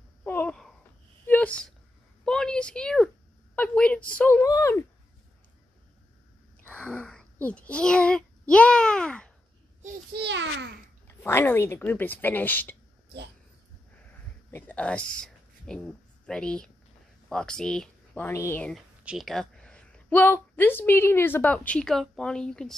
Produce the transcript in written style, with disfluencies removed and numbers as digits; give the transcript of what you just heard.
Oh, yes. Bonnie is here. I've waited so long. He's here. Yeah. He's here. Finally, the group is finished. Yeah. With us and Freddy, Foxy, Bonnie, and Chica. Well, this meeting is about Chica. Bonnie, you can